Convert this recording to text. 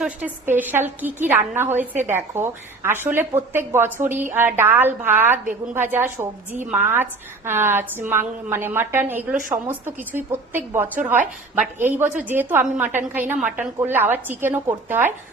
ষষ্ঠীর স্পেশাল কি কি রান্না হয়েছে দেখো। আসলে প্রত্যেক বছরই ডাল, ভাত, বেগুন ভাজা, সবজি, মাছ, মানে মাটন, এগুলো সমস্ত কিছুই প্রত্যেক বছর হয়। বাট এই বছর যেহেতু আমি মাটন খাই না, মাটন করলে আবার চিকেনও করতে হয়।